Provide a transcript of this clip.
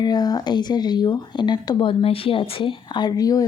আর এই যে রিও, এনার তো বদমাইশি আছে। আর রিও।